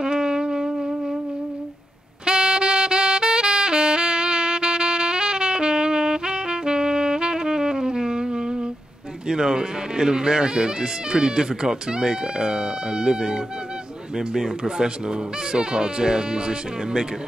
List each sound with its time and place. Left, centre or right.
0.0 s music: centre
2.2 s saxophone: centre
9.3 s speech: centre